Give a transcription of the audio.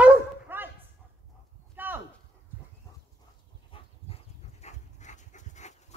Right. Go.